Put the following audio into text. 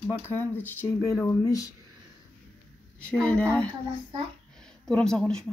Bakın bu çiçeğin böyle olmuş. Şöyle. Evet arkadaşlar. Dur Hamza, konuşma.